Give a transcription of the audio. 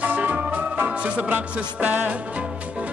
Soos 'n brak se stert.